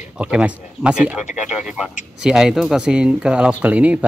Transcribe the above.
Oke Mas, masih 2325. Si A itu ke Love Girl ini.